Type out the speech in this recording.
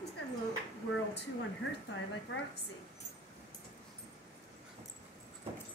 She's got a little whirl too on her thigh like Roxy.